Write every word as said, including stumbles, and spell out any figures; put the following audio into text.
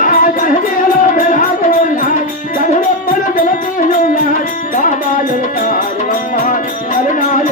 బాబాయలు తారువమ్మ కరుణాయ.